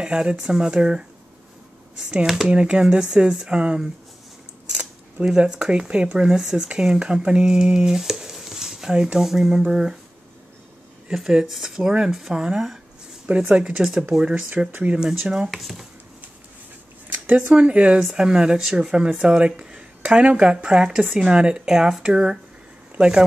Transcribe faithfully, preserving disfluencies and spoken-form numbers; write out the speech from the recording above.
Added some other stamping. Again, this is, um, I believe that's Crate Paper, and this is K and Company. I don't remember if it's Flora and Fauna, but it's like just a border strip, three-dimensional. This one is, I'm not sure if I'm gonna sell it. I kind of got practicing on it after, like I